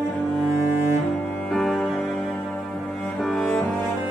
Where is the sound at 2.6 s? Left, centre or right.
Centre.